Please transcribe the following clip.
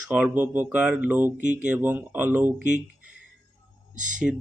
সর্বপ্রকার লৌকিক এবং অলৌকিক।